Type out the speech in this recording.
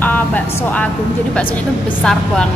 Bakso Agung. Jadi baksonya itu besar banget.